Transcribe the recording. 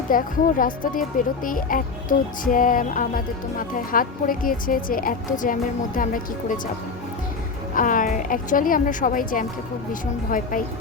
দেখো রাস্তা দিয়ে বেরোতেই এত জ্যাম, আমাদের তো মাথায় হাত পড়ে গিয়েছে যে এত জ্যামের মধ্যে আমরা কি করে যাব। আর অ্যাকচুয়ালি আমরা সবাই জ্যামকে খুব ভীষণ ভয় পাই।